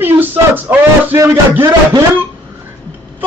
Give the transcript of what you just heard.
CPU sucks. Oh shit, we got Ghidorah him.